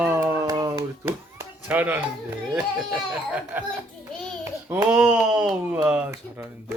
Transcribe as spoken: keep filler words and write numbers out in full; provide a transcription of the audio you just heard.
우리 도 잘하는데. 오, 우와, 잘하는데.